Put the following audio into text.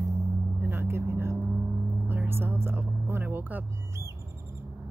And not giving up on ourselves. When I woke up,